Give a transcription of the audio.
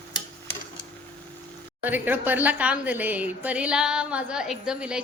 तर इकडं परीला काम दिले. परीला माझं एकदम इलायची.